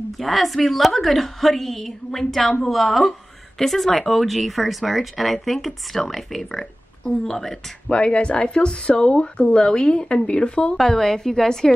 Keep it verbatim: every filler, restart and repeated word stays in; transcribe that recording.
Yes, we love a good hoodie. Link down below. This is my O G first merch, and I think it's still my favorite. Love it. Wow, you guys, I feel so glowy and beautiful. By the way, if you guys hear